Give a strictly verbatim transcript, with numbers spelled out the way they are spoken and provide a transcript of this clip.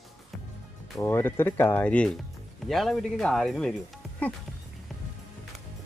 ഓരോരുത്തർ കാര്യേ. ഇയാളെ വീട്ടിലേക്ക് ആരെങ്കിലും വരുമോ?